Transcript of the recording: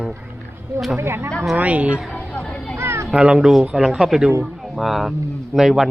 ห้อย ลองดูลองเข้าไปดูมาในวัน